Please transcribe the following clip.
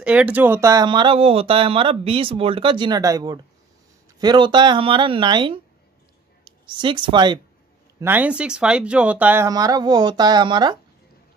8 जो होता है हमारा वो होता है हमारा 20 वोल्ट का जीनर डायोड। फिर होता है हमारा 965, 965 जो होता है हमारा वो होता है हमारा।